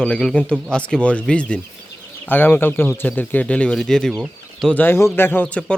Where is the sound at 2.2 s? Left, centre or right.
Left; by 4.1 s centre.